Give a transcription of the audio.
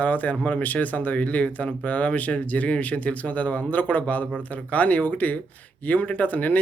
తర్వాత వెనకమాల మిషనరీస్ అందరూ వెళ్ళి తను పరామర్శ జరిగిన విషయం తెలుసుకున్న తర్వాత అందరూ కూడా బాధపడతారు. కానీ ఒకటి ఏమిటంటే అతను నిర్ణయం.